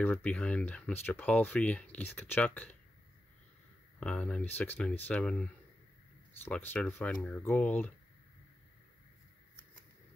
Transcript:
Favorite behind Mr. Palffy, Keith Tkachuk, 96-97, Select Certified Mirror Gold.